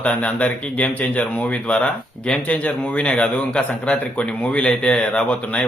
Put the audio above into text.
అందరికి game changer movie ద్వారా. Game changer మూవీనే కాదు, ఇంకా సంక్రాంతికి కొన్ని మూవీలు అయితే రాబోతున్నాయి.